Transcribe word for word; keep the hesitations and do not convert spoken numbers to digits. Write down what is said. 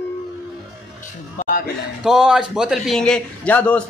तो आज बोतल पियेंगे। जा दोस्त।